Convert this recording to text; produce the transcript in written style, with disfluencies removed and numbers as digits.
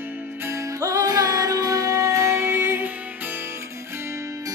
Oh, right away.